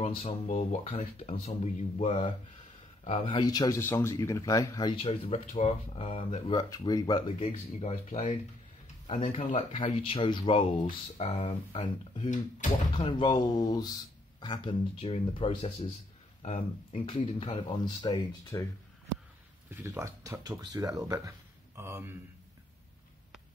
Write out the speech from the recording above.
Ensemble, what kind of ensemble you were, how you chose the songs that you were going to play, how you chose the repertoire that worked really well at the gigs that you guys played, and then kind of like how you chose roles and what kind of roles happened during the processes, including kind of on stage too. If you'd just like to talk us through that a little bit.